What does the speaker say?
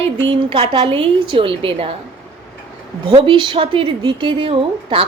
দিন কাটালেই চলবে না, ভবিষ্যতের দিকেও।